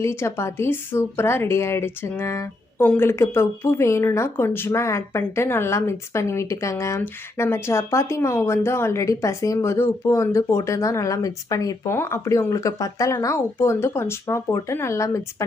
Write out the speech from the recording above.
சப்பாத்தி சூப்பராக ரெடி ஆகிடுச்சுங்க. உங்களுக்கு இப்போ உப்பு வேணும்னா கொஞ்சமாக ஆட் பண்ணிட்டு நல்லா மிக்ஸ் பண்ணி விட்டுக்கோங்க. நம்ம சப்பாத்தி மாவு வந்து ஆல்ரெடி பிசையும் போது உப்பு வந்து போட்டு தான் நல்லா மிக்ஸ் பண்ணியிருப்போம். அப்படி உங்களுக்கு பத்தலைன்னா உப்பு வந்து கொஞ்சமாக போட்டு நல்லா மிக்ஸ் பண்ணி.